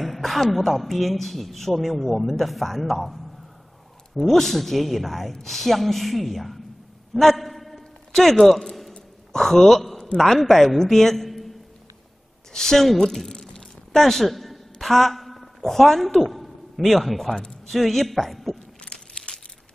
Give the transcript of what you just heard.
看不到边际，说明我们的烦恼无始劫以来相续呀。那这个河南北无边，深无底，但是它宽度没有很宽，只有100步。